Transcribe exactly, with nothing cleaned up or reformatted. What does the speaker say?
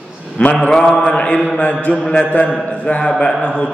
Man ramal ilma jumlatan dhahaba anhu.